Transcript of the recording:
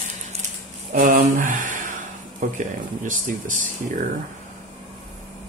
Okay, let me just do this here.